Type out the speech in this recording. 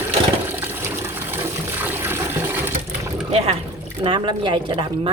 เนี่ยค่ะ น้ำลำไยจะดำม